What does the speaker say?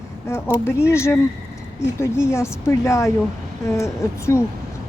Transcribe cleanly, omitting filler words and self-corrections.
Обріжемо, і тоді я спиляю цю.